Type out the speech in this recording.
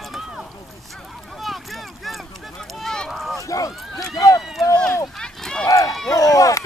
Come on, get him, get him. Go! Keep up, Raul.